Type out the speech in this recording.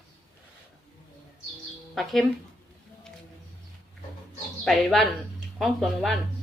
ปลาเค็ม ไปบ้านคลองสวนบ้าน